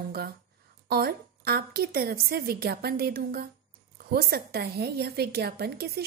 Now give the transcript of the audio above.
और आपकी तरफ से विज्ञापन दे दूंगा। हो सकता है यह विज्ञापन किसी